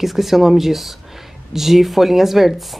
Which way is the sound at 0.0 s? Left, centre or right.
Centre.